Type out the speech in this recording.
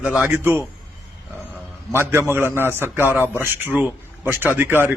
ಆಗಿದ್ದು ಮಾಧ್ಯಮಗಳನ್ನ ಸರ್ಕಾರ ಭ್ರಷ್ಟರು, ಭ್ರಷ್ಟ ಅಧಿಕಾರಿಗಳು.